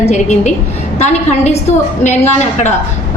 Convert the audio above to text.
జరిగింది. దాన్ని ఖండిస్తూ నేను కానీ అక్కడ